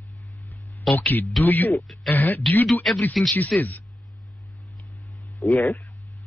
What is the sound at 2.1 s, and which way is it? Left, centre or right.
Speech, left.